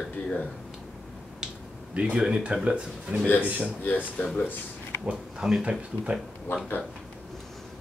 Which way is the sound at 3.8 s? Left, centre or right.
Left.